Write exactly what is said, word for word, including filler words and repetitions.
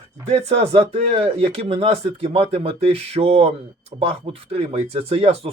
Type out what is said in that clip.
Йдеться за те, якими наслідки матиме те, що Бахмут втримається. Це ясно.